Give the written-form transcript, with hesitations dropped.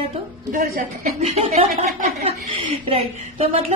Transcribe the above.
तो घर जाते हैं। राइट, तो मतलब।